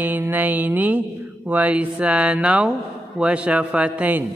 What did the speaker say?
Ainaini wa lisanau wa syafatain.